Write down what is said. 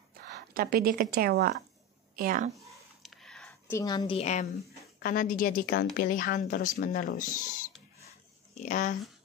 Tapi dia kecewa ya dengan DM karena dijadikan pilihan terus-menerus ya.